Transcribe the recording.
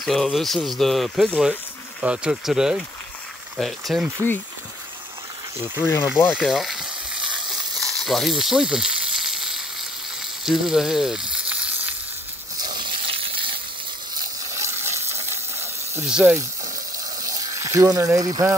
So this is the piglet I took today at 10 feet with a 300 blackout while he was sleeping. Two to the head. What'd you say? 280 pounds?